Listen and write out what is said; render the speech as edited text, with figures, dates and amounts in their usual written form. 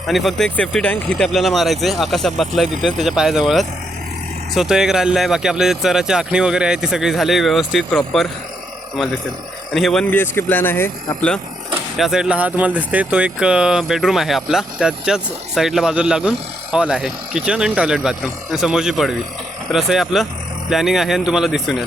आणि फक्त एक सेफ्टी टँक इथे आपल्याला मारायचं आहे. आकाशात बसला आहे तिथे त्याच्या पायाजवळच. सो तो एक राहिलेला आहे. बाकी आपले जे चराची आखणी वगैरे आहे ती सगळी झाली व्यवस्थित प्रॉपर तुम्हाला दिसेल. आणि हे 1 BHK plan आहे आपलं. या साईडला हा तुम्हाला दिसते तो एक बेडरूम आहे आपला. त्याच्याच साईडला बाजूला लागून हॉल आहे, किचन आणि टॉयलेट बाथरूम आणि समोरची पडवी. तर असं हे आपलं प्लॅनिंग आहे आणि तुम्हाला दिसून येईल.